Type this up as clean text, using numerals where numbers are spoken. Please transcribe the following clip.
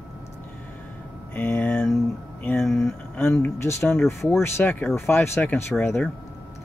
And in just under 4 seconds, or 5 seconds rather,